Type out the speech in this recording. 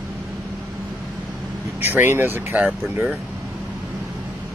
He trained as a carpenter.